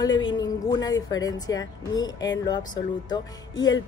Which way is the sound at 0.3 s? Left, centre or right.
Centre.